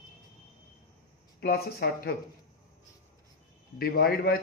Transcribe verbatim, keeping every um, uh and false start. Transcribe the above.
Plus sixty divide by.